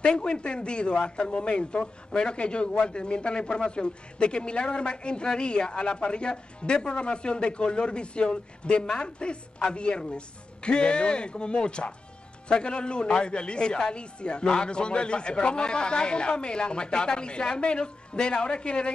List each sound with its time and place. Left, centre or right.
0.0 s a man's voice: left